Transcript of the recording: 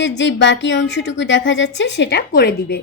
যে বাকি অংশটুকু দেখা যাচ্ছে সেটা করে দিবে।